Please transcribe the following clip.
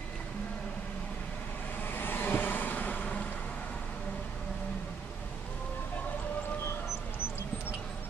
(no speech)